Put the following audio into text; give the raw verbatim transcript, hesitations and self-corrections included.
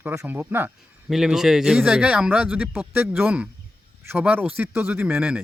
করা সম্ভব না। তো এই মিলেমিশে যেভাবে- জায়গায় আমরা যদি প্রত্যেকজন সবার অস্তিত্ব যদি মেনে নেই।